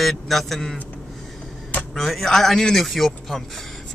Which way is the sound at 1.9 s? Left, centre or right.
Centre.